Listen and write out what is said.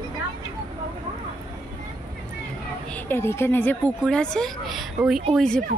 আর এখানে যে পুকুর আছে, ওই যে।